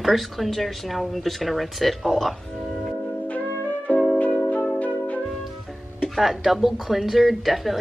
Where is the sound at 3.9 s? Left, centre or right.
Left.